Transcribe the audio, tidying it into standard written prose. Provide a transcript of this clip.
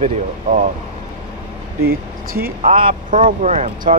Video of the TI program.